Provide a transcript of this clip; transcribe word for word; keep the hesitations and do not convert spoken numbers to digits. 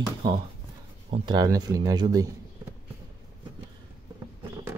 Ó, contrário, né, filhinho? Me ajuda aí.